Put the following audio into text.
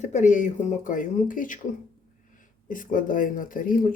Тепер я його макаю в мукичку і складаю на тарілочку.